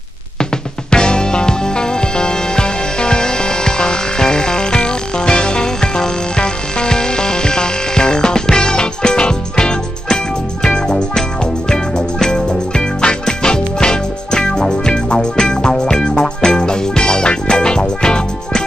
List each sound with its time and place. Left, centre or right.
0.4 s music: left